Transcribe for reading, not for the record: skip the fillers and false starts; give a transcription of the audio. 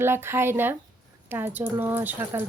খাই না, তার জন্য সকাল।